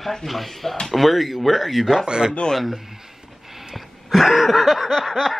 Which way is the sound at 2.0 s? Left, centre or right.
Right.